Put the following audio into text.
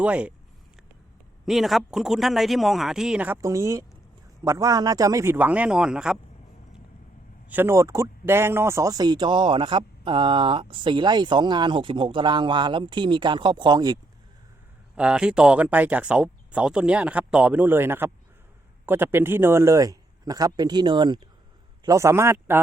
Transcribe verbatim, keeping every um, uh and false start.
ด้วย นี่นะครับ คุณคุณท่านใดที่มองหาที่นะครับ ตรงนี้ บัตรว่าน่าจะไม่ผิดหวังแน่นอนนะครับ โฉนดคุดแดงนสสี่จอนะครับ สี่ไร่สองงานหกสิบหกตารางวาแล้วที่มีการครอบครองอีก อที่ต่อกันไปจากเสาเสาต้นนี้นะครับ ต่อไปนู่นเลยนะครับ ก็จะเป็นที่เนินเลยนะครับ เป็นที่เนิน เราสามารถ